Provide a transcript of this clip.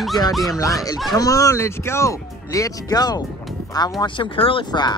You goddamn lie. Come on, let's go. Let's go. I want some curly fries.